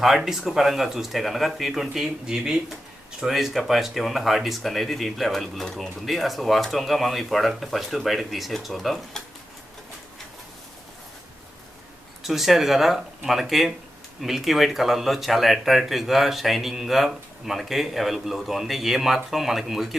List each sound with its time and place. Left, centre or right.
0.0 s speech: centre
12.2 s speech: centre